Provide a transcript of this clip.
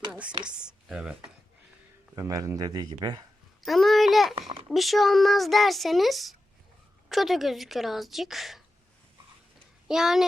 Yapmalısınız. Evet. Ömer'in dediği gibi. Ama öyle bir şey olmaz derseniz kötü gözükür azıcık. Yani.